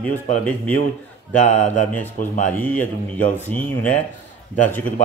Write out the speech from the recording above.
Meus parabéns meus, da minha esposa Maria, do Miguelzinho, né? Das dicas do